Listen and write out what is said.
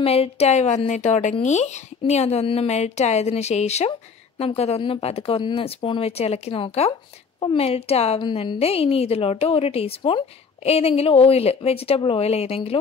മെൽറ്റായി വന്ന് തുടങ്ങി. ഇനി അതൊന്ന് മെൽറ്റായതിന് ശേഷം നമുക്കതൊന്ന് പതുക്കെ ഒന്ന് സ്പൂൺ വെച്ച് ഇളക്കി നോക്കാം. അപ്പം മെൽറ്റ് ആവുന്നുണ്ട്. ഇനി ഇതിലോട്ട് 1 ടീസ്പൂൺ ഏതെങ്കിലും oil, vegetable oil ഏതെങ്കിലും.